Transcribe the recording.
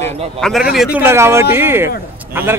అందరికన్నా ఎత్తుండ కాబట్టి అందరి.